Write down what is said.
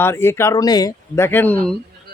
আর এ কারণে দেখেন।